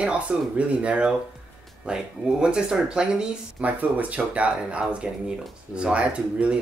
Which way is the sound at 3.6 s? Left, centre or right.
Right.